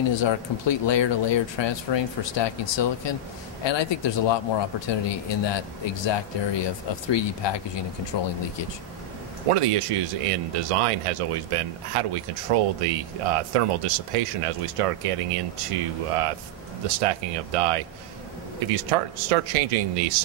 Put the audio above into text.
Is our complete layer-to-layer transferring for stacking silicon, and I think there's a lot more opportunity in that exact area of 3D packaging and controlling leakage. One of the issues in design has always been how do we control the thermal dissipation as we start getting into the stacking of die. If you start changing the